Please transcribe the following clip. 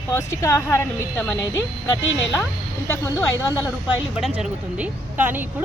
పౌష్టికాహార నిమిత్తం అనేది ప్రతి నెల ఇంతకుముందు 500 రూపాయలు ఇవ్వడం జరుగుతుంది. కానీ ఇప్పుడు